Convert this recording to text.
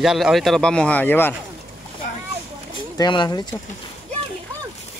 Ya ahorita los vamos a llevar. Téngame las lichas, pues.